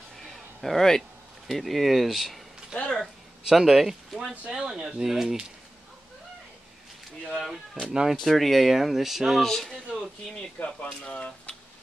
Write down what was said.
All right, it is Better. Sunday. We went sailing yesterday. At 9:30 a.m. This is. We did the Leukemia Cup on the.